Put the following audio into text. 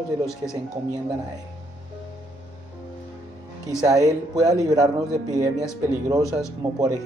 De los que se encomiendan a Él. Quizá Él pueda librarnos de epidemias peligrosas como por